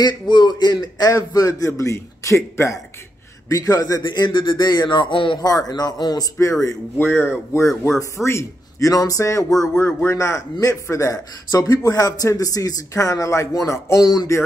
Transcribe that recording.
It will inevitably kick back, because at the end of the day, in our own heart and our own spirit, we're free. You know what I'm saying? We're not meant for that. So people have tendencies to kind of like want to own their